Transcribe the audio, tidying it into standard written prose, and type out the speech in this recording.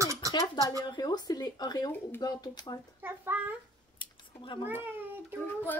Mes préf dans les Oreos, c'est les Oreos au gâteau de fête. Ils sont vraiment bons.